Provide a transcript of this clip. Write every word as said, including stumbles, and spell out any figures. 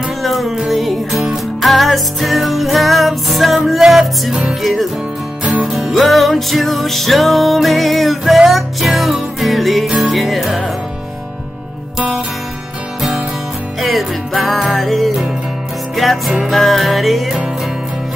Lonely, I still have some love to give. Won't you show me that you really care? Everybody's got somebody.